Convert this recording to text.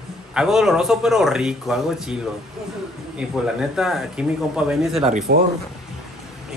Algo doloroso pero rico, algo chilo. Y pues la neta, aquí mi compa Benny se la rifó.